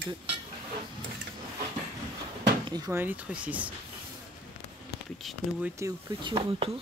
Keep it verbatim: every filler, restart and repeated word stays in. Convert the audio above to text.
Deux. Il faut un litre six. Petite nouveauté au petit retour.